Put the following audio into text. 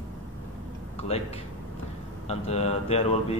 Click, and there will be.